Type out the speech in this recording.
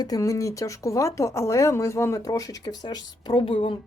Мені тяжкувато, але ми з вами трошечки все ж спробуємо.